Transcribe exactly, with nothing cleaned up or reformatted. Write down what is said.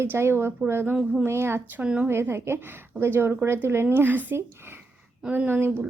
যাই, ও পুরো একদম ঘুমে আচ্ছন্ন হয়ে থাকে, ওকে জোর করে তুলে নিয়ে আসি। আমাদের ননি।